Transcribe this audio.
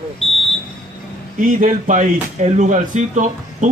Y del país, el lugarcito.